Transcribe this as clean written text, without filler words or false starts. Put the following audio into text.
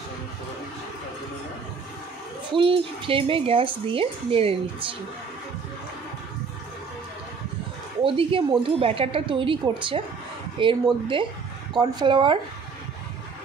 ফুল ফ্লেমে গ্যাস দিয়ে নেড়ে নিচ্ছি। ওদিকে মধু ব্যাটারটা তৈরি করছে। এর মধ্যে কর্নফ্লাওয়ার।